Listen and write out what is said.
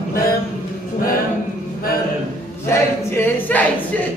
下一节，下一节。